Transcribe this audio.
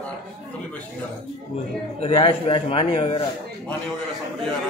ڪمي پيشي نه رهي. رهائش وهائش ماني وغيره؟ ماني وغيره سڀ بڙهيا.